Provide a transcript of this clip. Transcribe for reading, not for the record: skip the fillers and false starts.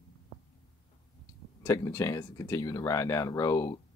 Taking the chance and continuing to ride down the road.